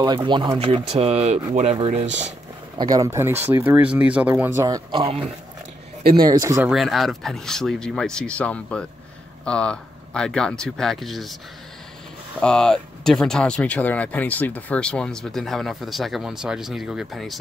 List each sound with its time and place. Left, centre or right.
0.0 s speech: centre
2.8 s speech: centre
6.7 s speech: centre
12.4 s speech: centre